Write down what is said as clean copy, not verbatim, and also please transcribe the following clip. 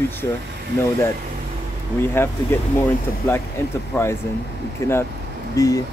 Future know that we have to get more into black enterprising. We cannot be